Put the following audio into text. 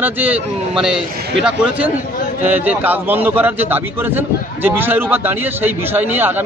যে মানে এটা করেছেন, যে কাজ বন্ধ করার যে দাবি করেছেন, যে বিষয়ের উপর দাঁড়িয়ে, সেই বিষয় নিয়ে আগামী।